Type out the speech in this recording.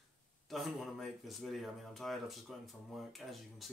Don't want to make this video. I mean, I'm tired. I've just gotten from work. As you can see.